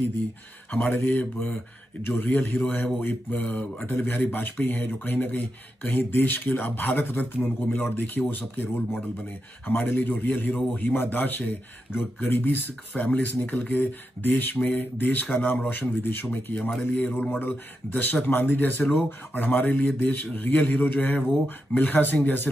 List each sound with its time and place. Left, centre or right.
0.8 s speech: left
3.9 s speech: left
7.3 s speech: centre
7.7 s speech: left